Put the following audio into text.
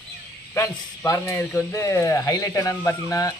friends பாருங்கள், இதுக்கு வந்து ஹைலைட் என்னன்னு பார்த்தீங்கன்னா